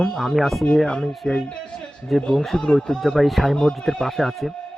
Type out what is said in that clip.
আমি সেই যে বংশীপুর ঐতিহ্যবাহী শাহী মসজিদের পাশে আছি।